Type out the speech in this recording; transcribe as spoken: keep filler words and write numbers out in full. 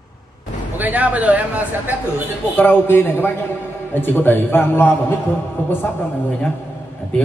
Ok nhá, bây giờ em sẽ test thử trên bộ karaoke này các bác nhé. Đây chỉ có đẩy vang loa và mic thôi, không có sub đâu mọi người nhá. Tiếng.